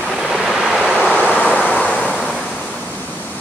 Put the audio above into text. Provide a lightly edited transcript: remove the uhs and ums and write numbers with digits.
(no speech)